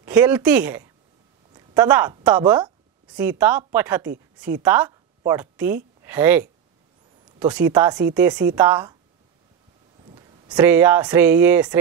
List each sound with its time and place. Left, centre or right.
0.0 s a woman's voice: centre
10.0 s a sound: centre
10.6 s speech: centre